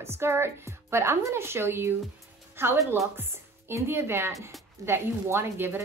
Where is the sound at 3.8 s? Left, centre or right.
Right.